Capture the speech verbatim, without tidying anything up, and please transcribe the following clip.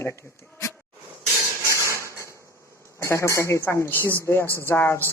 ठेवते. आता हे का हे चांगलं शिजले, असं जाड.